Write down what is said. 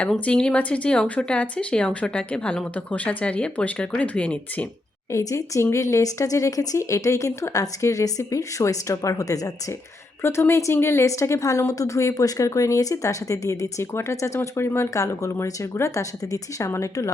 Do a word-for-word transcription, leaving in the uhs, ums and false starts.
এবং চিংড়ি মাছের যে অংশটা আছে সেই অংশটাকে ভালো মতো খোসা ছাড়িয়ে পরিষ্কার করে ধুয়ে নিচ্ছি। এই যে চিংড়ির লেজটা যে রেখেছি, এটাই কিন্তু আজকের রেসিপির শো স্টপার হতে যাচ্ছে। প্রথমে এই চিংড়ির লেজটাকে ভালো মতো ধুয়ে পরিষ্কার করে নিয়েছি। তার সাথে দিয়ে দিচ্ছি কোয়াটার চা চামচ পরিমাণ কালো গোলমরিচের গুঁড়া, তার সাথে দিচ্ছি সামান্য একটু।